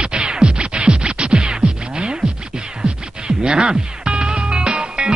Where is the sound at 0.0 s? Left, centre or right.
Right.